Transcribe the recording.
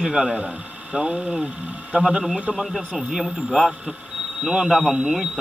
Galera. Então tava dando muita manutençãozinha, muito gasto, não andava muito.